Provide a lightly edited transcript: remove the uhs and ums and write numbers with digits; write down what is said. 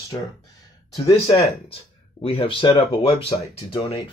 To this end, we have set up a website to donate.